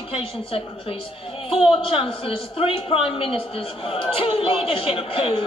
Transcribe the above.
Education secretaries, 4 chancellors, 3 prime ministers, 2 leadership coups.